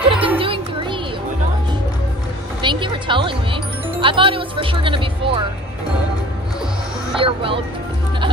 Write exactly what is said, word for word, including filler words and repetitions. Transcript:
Could have been doing three. Oh my gosh. Thank you for telling me. I thought it was for sure gonna be four. You're welcome.